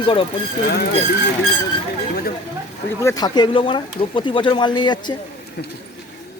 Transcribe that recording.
করো 25 কেজি দিয়েছে। বলছি কোথায় থাকে এগুলো? মারা প্রতি বছর মাল নিয়ে যাচ্ছে।